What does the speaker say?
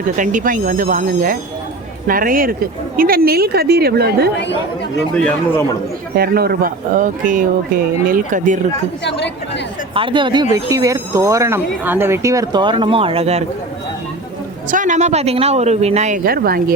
இருக்குது. கண்டிப்பாக இங்கே வந்து வாங்குங்க, நிறைய இருக்குது. இந்த நெல் கதிர் எவ்வளோ இது? இது வந்து 200 மேடம். 200 ரூபா. ஓகே ஓகே, நெல் கதிர் இருக்குது. அடுத்து பார்த்தீங்கன்னா வெட்டிவேர் தோரணம். அந்த வெட்டிவேர் தோரணமும் அழகாக இருக்குது. ஸோ நம்ம பார்த்தீங்கன்னா ஒரு விநாயகர் வாங்கி.